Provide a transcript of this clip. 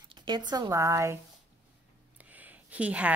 It's a lie. He has.